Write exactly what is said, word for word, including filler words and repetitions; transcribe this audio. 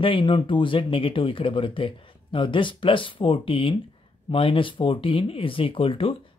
ಇನ್ನೊಂದು two Z negative ಈ ಕಡೆ ಬರುತ್ತೆ. ನಾವು this plus fourteen minus fourteen is equal to.